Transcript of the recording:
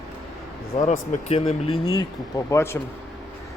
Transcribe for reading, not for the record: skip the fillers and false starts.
Зараз ми кинемо лінійку, побачимо.